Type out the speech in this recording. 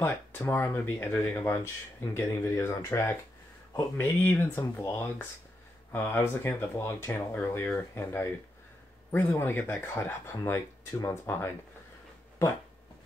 But tomorrow I'm going to be editing a bunch and getting videos on track. Hope maybe even some vlogs. I was looking at the vlog channel earlier, and I really want to get that caught up. I'm like 2 months behind. But